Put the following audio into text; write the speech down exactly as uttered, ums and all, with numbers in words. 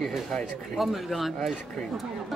Has ice cream. Almost gone. Ice cream.